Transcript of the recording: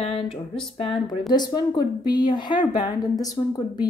Band or wristband, whatever. This one could be a hairband and this one could be